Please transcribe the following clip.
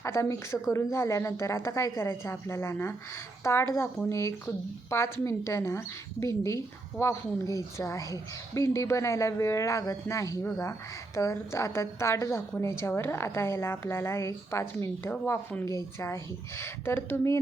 आता मिक्स करून झाल्यानंतर आता काय करायचं आपल्याला ना, ताट झाकून एक 5 मिनटं ना भेंडी वाफवून घ्यायचं आहे. भेंडी बनायला वेळ लागत नाही बघा. तर आता ताट झाकून याच्यावर आता ह्याला आपल्याला एक 5 मिनटं वाफवून घ्यायचं आहे. तर तुम्ही.